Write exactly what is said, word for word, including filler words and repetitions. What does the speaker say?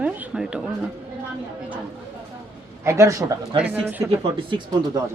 আর এটা ওড়না। এগারোশো টাকা, থার্টি সিক্স থেকে ফর্টি সিক্স পর্যন্ত দেওয়া যাবে।